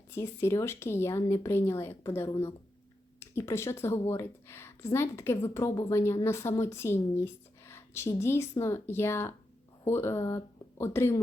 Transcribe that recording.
Ці сережки я не прийняла як подарунок. І про що це говорить? Це, знаєте, таке випробування на самоцінність. Чи дійсно я отримую